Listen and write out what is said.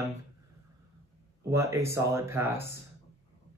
What a solid pass.